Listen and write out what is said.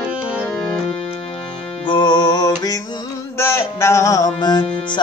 Govinda Nama.